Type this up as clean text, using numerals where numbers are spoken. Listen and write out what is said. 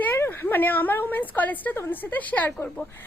মানে আমার ওমেন্স কলেজটা তোমাদের সাথে শেয়ার করব।